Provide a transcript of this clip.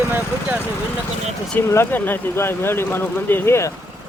પૂછ્યા છે વીરનગર સીમ લાગે ને, જો આ મેલડીમાનું મંદિર છે.